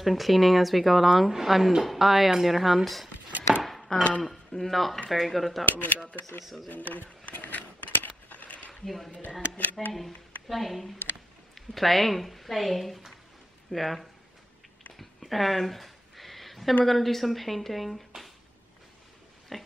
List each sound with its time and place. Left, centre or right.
0.0 s a woman's voice: centre
3.3 s chopping: right
3.6 s chopping: centre
4.2 s a woman's voice: centre
5.7 s speech: left
6.4 s a woman's voice: centre
6.7 s speech: left
7.2 s a sound: left
8.8 s a woman's voice: centre
15.0 s a sound: centre
16.8 s a woman's voice: centre
19.5 s pig: centre